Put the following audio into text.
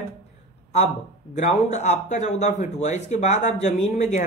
अब ग्राउंड आपका 14 फीट हुआ, इसके बाद आप जमीन में गहराई।